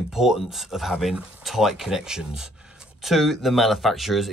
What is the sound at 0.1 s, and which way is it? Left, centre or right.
Speech, centre.